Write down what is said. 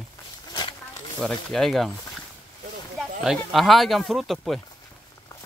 Para que hayan frutos, pues.